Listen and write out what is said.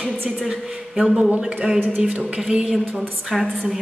Het ziet er heel bewolkt uit. Het heeft ook geregend, want de straten zijn